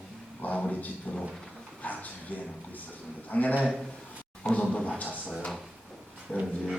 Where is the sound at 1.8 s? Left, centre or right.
Left.